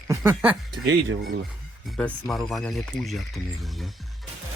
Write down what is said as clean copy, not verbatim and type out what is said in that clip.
To nie idzie w ogóle. Bez smarowania nie pójdzie, jak to mówią, nie?